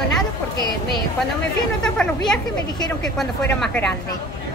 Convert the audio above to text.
Porque cuando me fui a anotar para los viajes me dijeron que cuando fuera más grande.